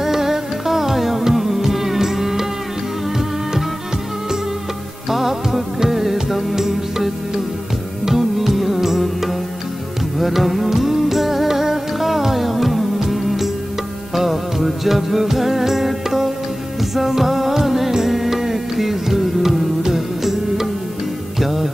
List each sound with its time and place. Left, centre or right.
0.0 s music: centre
5.1 s music: centre